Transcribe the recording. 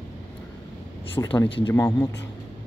Sultan II. Mahmut.